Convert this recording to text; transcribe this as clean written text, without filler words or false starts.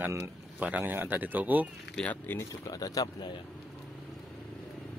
Barang yang ada di toko, lihat ini juga ada capnya ya.